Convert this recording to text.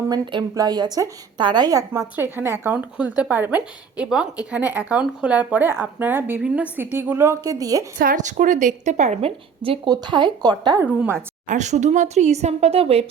Government employee আছে, তারাই একমাত্র এখানে অ্যাকাউন্ট খুলতে পারবেন। এবং এখানে অ্যাকাউন্ট খোলার পরে আপনারা বিভিন্ন সিটিগুলোকে দিয়ে সার্চ করে দেখতে পারবেন যে কোথায় কটা রুম আছে। আর শুধুমাত্র ই-সম্পদা।